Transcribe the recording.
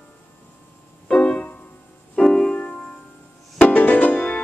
(no speech)